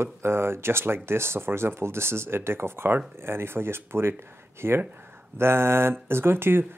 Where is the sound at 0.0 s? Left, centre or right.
Right.